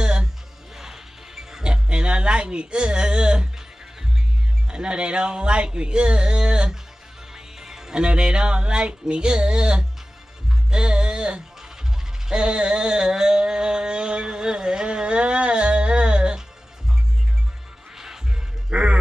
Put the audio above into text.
They don't like me. I know they don't like me. I know they don't like me.